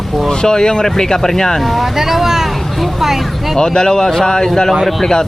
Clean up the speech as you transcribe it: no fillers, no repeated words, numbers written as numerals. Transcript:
So, yung replica pa rin yan. Oh, dalawa, 2.5. O, dalawa sa dalawang replica.